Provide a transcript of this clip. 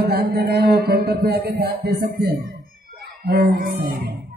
दान देना है वो काउंटर पे आके दान दे सकते हैं। ओम साई।